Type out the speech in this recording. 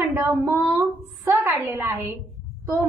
म स काढलेला आहे तो.